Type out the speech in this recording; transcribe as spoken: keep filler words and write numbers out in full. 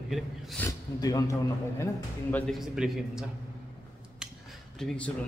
के अरे दुई अन्ठाउन्न भयो होइन। तिन बजीदेखि चाहिँ ब्रिफिङ हुन्छ, ब्रिफिङ सुरु।